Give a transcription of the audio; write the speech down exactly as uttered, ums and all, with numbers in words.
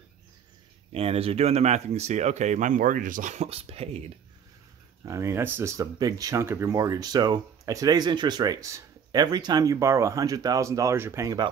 And as you're doing the math, you can see, okay, my mortgage is almost paid. I mean, that's just a big chunk of your mortgage. So at today's interest rates, every time you borrow a hundred thousand dollars, you're paying about